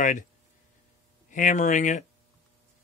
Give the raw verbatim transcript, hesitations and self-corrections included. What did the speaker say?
Hammering it.